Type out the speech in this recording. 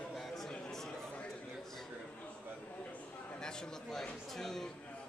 Back so you can see the front of this. And that should look like two.